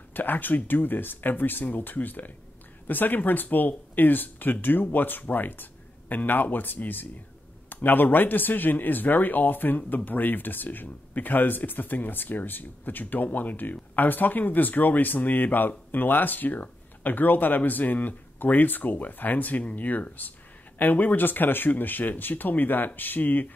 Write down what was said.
To actually do this every single Tuesday. The second principle is to do what's right and not what's easy. Now, the right decision is very often the brave decision because it's the thing that scares you, that you don't want to do. I was talking with this girl recently about, in the last year, a girl that I was in grade school with. I hadn't seen in years. And we were just kind of shooting the shit. And she told me that she